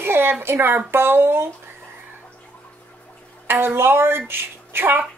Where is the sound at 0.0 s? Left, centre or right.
Right.